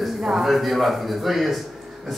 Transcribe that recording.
Da. Combinări din luat de 2 este.